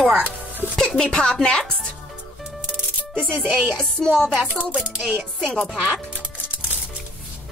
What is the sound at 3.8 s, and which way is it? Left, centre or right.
Speech, centre.